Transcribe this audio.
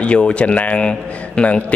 យោជនំ នឹង។